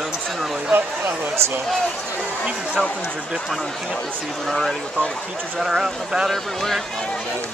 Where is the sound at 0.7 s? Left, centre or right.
Right.